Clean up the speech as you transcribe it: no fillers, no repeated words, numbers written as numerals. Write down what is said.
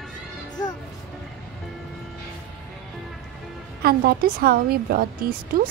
And that is how we brought these two